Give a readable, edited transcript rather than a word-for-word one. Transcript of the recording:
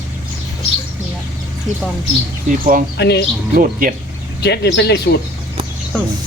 นี่ละสี่ปอง สี่ปอง อันนี้ รูดเจ็ด เจ็ดนี่เป็นเลขสูตร เออ